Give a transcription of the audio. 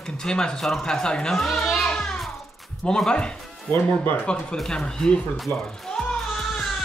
Contain myself so I don't pass out, you know? Yes. One more bite? One more bite. Fuck it for the camera. Do it for the vlog.